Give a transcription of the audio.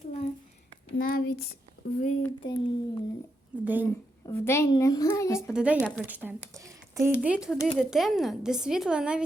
Навіть вдень, Вдень. Вдень немає. Господи, дай я прочитаю. Ти йди туди, де темно, де світла навіть.